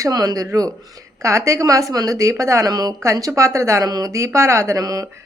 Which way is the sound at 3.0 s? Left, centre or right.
Right.